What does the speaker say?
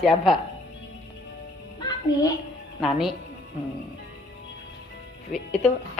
Siapa? Nani. Nani. Itu.